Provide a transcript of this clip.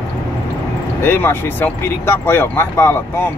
Ei, macho, isso é um perigo da porra, ó. Mais bala, tome.